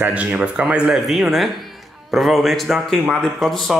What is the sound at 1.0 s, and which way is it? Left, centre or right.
Speech, centre.